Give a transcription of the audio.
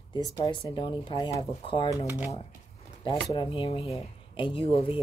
This person don't even probably have a car no more. That's what I'm hearing here. And you over here.